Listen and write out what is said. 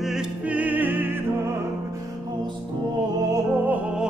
Nicht wieder aus.